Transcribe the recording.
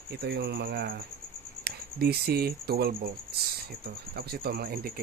Ito yung mga DC 12 volts. Ito. Tapos ito mga indicator.